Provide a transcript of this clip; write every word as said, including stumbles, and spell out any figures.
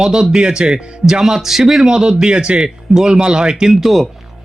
মদত দিয়েছে, জামাত শিবির মদত দিয়েছে, গোলমাল হয়। কিন্তু।